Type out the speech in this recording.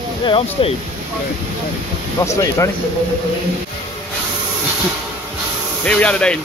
Yeah, I'm Steve. Nice to meet you, Tony. Here we are today in